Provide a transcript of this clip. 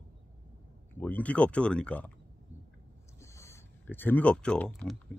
뭐 인기가 없죠. 그러니까 재미가 없죠.